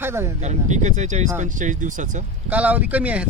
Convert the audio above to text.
फायदा नाही. कारण पीकच आहे 40-45 दिवसाचं. कालावधी कमी आहे.